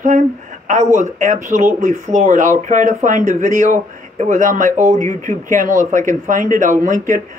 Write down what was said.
Time, I was absolutely floored. I'll try to find the video. It was on my old YouTube channel. If I can find it, I'll link it.